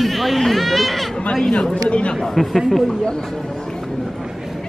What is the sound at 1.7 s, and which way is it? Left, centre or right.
Speech, left.